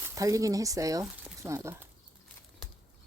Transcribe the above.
달리긴 했어요. 복숭아가.